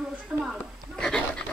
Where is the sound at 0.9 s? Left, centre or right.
Centre.